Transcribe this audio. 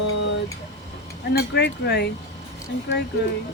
And a gray gray. And gray gray.